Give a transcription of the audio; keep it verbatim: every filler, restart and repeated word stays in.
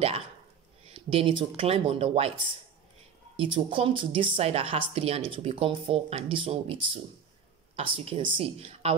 Then it will climb on the white. It will come to this side that has three and it will become four, and this one will be two. As you can see, I